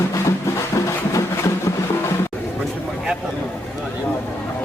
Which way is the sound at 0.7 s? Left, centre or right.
Left.